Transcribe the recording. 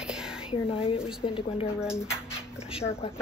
Here now, we're just waiting to go into our room. Gonna shower quickly.